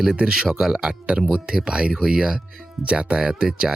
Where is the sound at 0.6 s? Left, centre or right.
Centre.